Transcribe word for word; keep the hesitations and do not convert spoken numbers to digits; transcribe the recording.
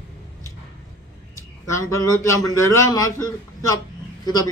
Yang perlu tiang bendera masih siap kita.